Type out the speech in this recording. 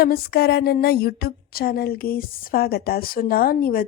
ನಮಸ್ಕಾರ, ನನ್ನ ಯೂಟ್ಯೂಬ್ ಚಾನಲ್ಗೆ ಸ್ವಾಗತ. ಸೊ ನಾನಿವತ್ತು